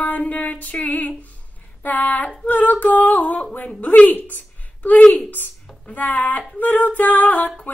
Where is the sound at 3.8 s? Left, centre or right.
Left.